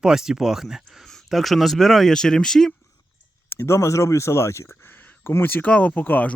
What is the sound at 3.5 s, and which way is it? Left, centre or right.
Speech, left.